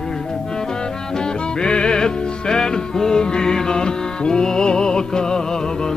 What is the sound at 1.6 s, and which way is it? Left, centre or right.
Music, left.